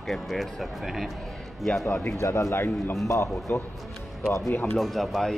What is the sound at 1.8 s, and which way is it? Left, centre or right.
Speech, left.